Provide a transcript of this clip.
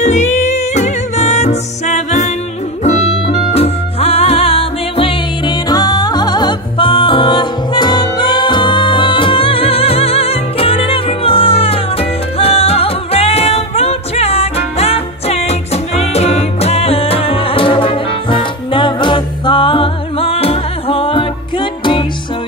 Leave at 7. I'll be waiting up for heaven, counting every mile of railroad track that takes me back. Never thought my heart could be so.